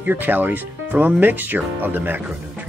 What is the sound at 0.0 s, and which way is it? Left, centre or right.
Speech, right.